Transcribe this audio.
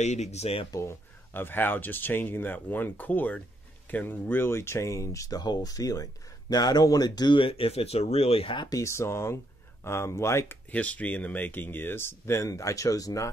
Example of how just changing that one chord can really change the whole feeling. Now, I don't want to do it if it's a really happy song, like History in the Making is. Then I chose not.